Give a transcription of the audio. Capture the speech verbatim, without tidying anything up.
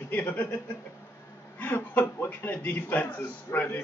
What, what kind of defense is Freddie?